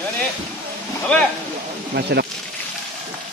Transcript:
Masya.